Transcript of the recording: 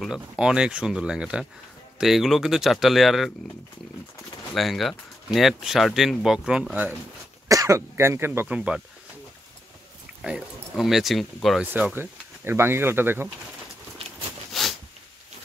অনেক সুন্দর লেহেঙ্গাটা। তো এগুলো কিন্তু চারটা লেয়ারের lehenga, net, satin, বক্রম, can can Bikram part matching করা হয়েছে। ওকে, এর বাঙ্গি কালারটা দেখো।